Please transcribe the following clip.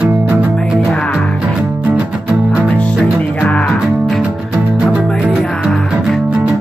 I'm a maniac. I'm a shaniac. I'm a maniac.